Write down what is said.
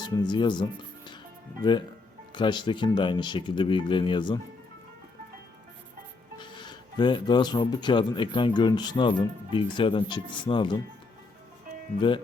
İsminizi yazın ve karşıdakinin de aynı şekilde bilgilerini yazın. Ve daha sonra bu kağıdın ekran görüntüsünü alın, bilgisayardan çıktısını alın ve